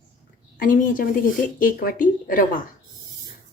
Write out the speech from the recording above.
आणि मी याच्यामध्ये घेते 1 वाटी रवा.